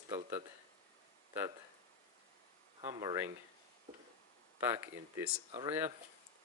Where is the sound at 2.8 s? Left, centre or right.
Centre.